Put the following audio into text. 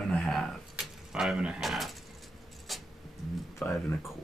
And a half. 5.5. 5 1/4.